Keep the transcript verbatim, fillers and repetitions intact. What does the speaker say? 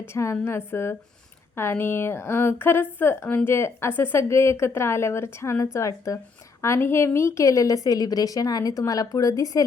छान असं. आणि खरंच म्हणजे असं सगळे एकत्र आल्यावर छानच वाटतं. आणि हे मी केलेलं सेलिब्रेशन आणि तुम्हाला पुढं दिसेल.